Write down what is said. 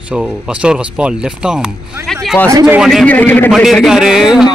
So first over first ball left arm first ஒன்னே புல் பண்ணியிருக்காரு.